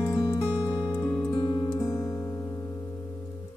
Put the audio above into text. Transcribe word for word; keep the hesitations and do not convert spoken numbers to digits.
(no speech)